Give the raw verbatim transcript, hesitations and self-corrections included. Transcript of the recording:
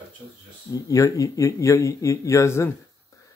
Ya- ya- ya- Yazın.